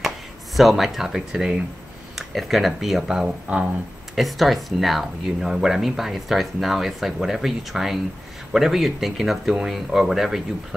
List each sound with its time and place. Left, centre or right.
0.6 s speech: centre
3.5 s a sound: right
4.1 s speech: centre